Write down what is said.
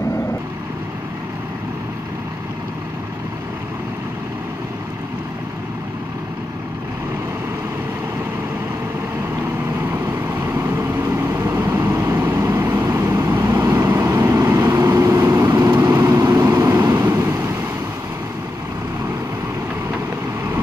(no speech)